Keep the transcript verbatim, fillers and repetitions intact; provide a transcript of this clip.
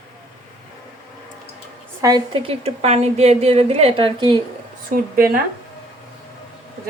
Side থেকে একটু পানি দিয়ে দিয়ে দিলে এটা আর কি ছুটবে না।